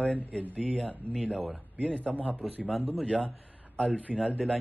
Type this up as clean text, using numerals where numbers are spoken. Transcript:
El día ni la hora. Bien, estamos aproximándonos ya al final del año.